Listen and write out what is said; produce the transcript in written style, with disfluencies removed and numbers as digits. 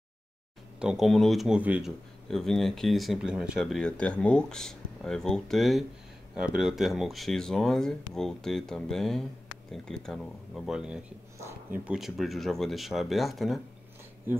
Então, como no último vídeo, eu vim aqui e simplesmente abri a Termux, aí voltei, abri o Termux X11, voltei também, tem que clicar na bolinha aqui. Input Bridge eu já vou deixar aberto, né? E